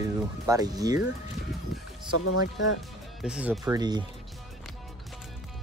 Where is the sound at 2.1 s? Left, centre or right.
Left.